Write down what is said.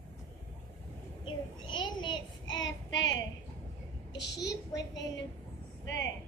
It was in its fur. The sheep was in a fur.